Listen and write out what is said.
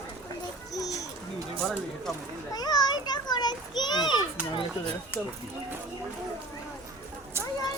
কি? ওইটা করে কি?